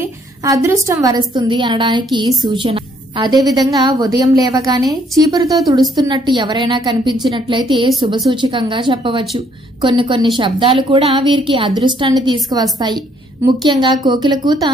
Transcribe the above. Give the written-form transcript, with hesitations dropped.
అదృష్టం వరిస్తుంది అనడానికి సూచన. అదేవిధంగా ఉదయం లేవగానే చీపురుతో తుడుస్తున్నట్టు ఎవరైనా కనిపించినట్లయితే శుభసూచకంగా చెప్పవచ్చు. కొన్ని కొన్ని శబ్దాలు కూడా వీరికి అదృష్టాన్ని తీసుకువస్తాయి. ముఖ్యంగా కోకిల కూత.